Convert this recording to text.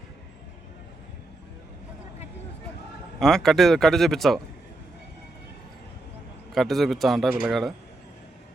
కట్టి కట్టి చూపించావు, కట్టి చూపించావు అంట పిల్లగాడు.